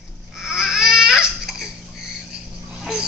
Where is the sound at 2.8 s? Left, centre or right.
Centre.